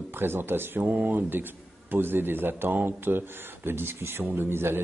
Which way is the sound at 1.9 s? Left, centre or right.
Right.